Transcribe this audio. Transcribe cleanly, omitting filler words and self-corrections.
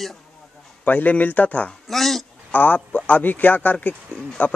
पहले मिलता था? नहीं। आप अभी क्या करके अपना।